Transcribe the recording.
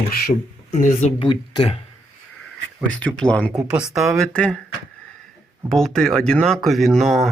Щоб не забудьте ось цю планку поставити. Болти одинакові, но.